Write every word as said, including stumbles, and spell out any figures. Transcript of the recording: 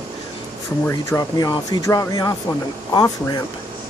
From where he dropped me off. He dropped me off on an off-ramp.